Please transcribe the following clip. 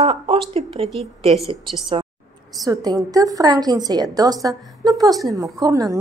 Още преди 10 часа. Сутринта Франклин се ядоса, но после му хрумна.